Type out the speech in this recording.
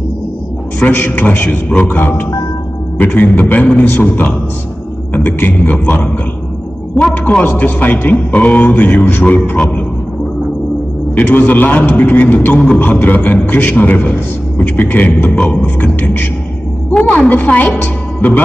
Fresh clashes broke out between the Bahmani Sultans and the king of Warangal. What caused this fighting? Oh, the usual problem. It was the land between the Tungabhadra and Krishna rivers which became the bone of contention. Who won the fight? The